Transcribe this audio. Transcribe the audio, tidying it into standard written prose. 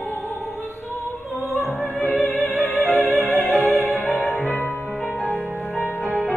Morrer.